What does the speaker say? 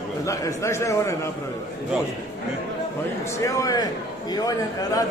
Znaš šta je onaj napravio? Da. Pa sjeo je i on je radio.